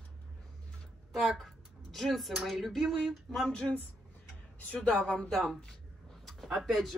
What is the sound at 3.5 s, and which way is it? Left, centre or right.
Speech, left.